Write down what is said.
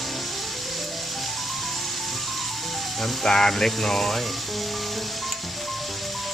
น้ำตาลเล็กน้อย